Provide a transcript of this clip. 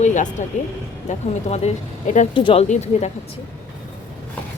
এই গাছটাকে। দেখো আমি তোমাদের এটা একটু জল দিয়ে ধুয়ে দেখাচ্ছি।